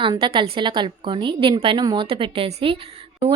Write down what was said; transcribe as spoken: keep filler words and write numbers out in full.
అంతా కలిసేలా కలుపుకొని దీనిపైన మూత పెట్టేసి టూ.